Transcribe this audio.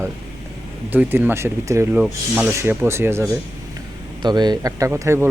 2-3 মাসের ভিতরে লোক মালয়েশিয়া পৌঁছিয়ে যাবে। তবে একটা কথাই।